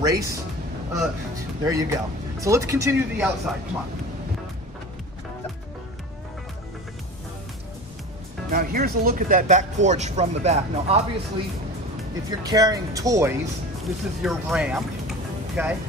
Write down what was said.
Race, there you go. So let's continue to the outside, come on. Now here's a look at that back porch from the back. Now obviously, if you're carrying toys, this is your ramp, okay?